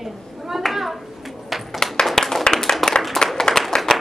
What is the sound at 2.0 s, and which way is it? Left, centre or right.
Clapping, centre.